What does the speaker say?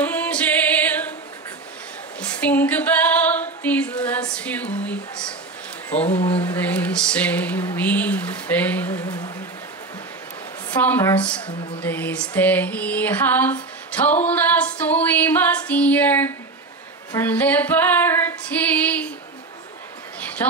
Jail. I think about these last few weeks. Oh, when they say we failed. From our school days they have told us that we must yearn for liberty. Yet